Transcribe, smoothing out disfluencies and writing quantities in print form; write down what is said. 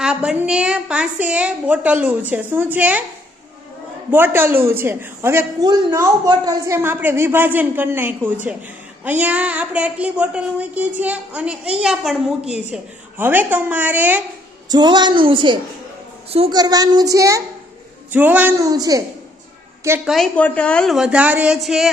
આ બંને પાસે બોટલું છે. શું છે? બોટલું છે. હવે કુલ 9 બોટલ છે, એમાં આપણે વિભાજન કરી નાખ્યું છે. અહીંયા આપણે આટલી બોટલ મૂકી છે અને અહીંયા પણ મૂકી છે. હવે તમારે જોવાનું છે. શું કરવાનું છે? જોવાનું છે કે કઈ બોટલ વધારે છે.